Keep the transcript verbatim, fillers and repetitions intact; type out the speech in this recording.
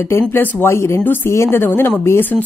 Ten plus Y ரெண்டும் சேர்ந்ததை வந்து நம்ம பேஸ்ன்னு.